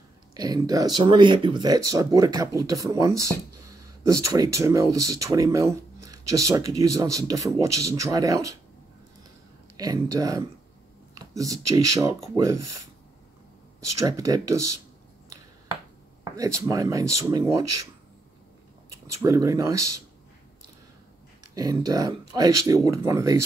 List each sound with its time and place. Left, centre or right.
0.3 s speech: centre
9.8 s speech: centre
11.1 s a sound: centre
11.9 s speech: centre
13.9 s speech: centre
16.3 s speech: centre
18.9 s a sound: right
19.2 s speech: centre
21.5 s speech: centre